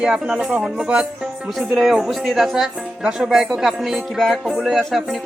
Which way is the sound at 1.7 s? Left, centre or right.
Centre.